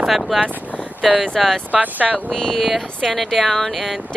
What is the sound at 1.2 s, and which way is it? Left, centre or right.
Speech, centre.